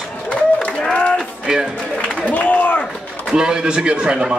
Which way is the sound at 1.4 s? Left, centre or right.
Centre.